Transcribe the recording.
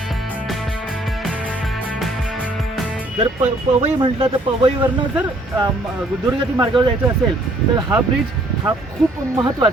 जर पवई म्हटलं तर पवईवरनं जर दुर्गती मार्गावर जायचं असेल तर हा ब्रिज हा खूप महत्त्वाचा.